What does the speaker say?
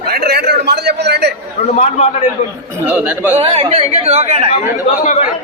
రండి రండి, రెండు మాటలు చెప్పదు రండి. రెండు మాటలు మాట్లాడి వెళ్ళిపోండి. ఇంకా ఇంకా ఓకే.